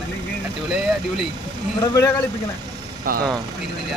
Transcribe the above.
അടിപൊളി അടിപൊളി. ഇവിടെ ഇവിടെ കളിപ്പിക്കണേ. ആ.